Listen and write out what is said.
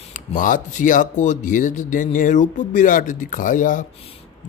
मात सिया को धीरज देने रूप विराट दिखाया।